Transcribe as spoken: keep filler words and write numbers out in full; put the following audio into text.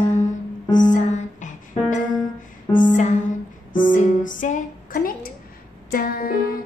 三 and 二三四 se connect. Dun.